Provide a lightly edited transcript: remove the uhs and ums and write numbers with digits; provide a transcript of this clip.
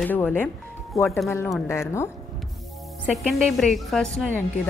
പോലെ വാട്ടർമെലനും ഉണ്ടായിരുന്നു. Second day ബ്രേക്ക്ഫാസ്റ്റിന് ഞങ്ങൾക്ക്.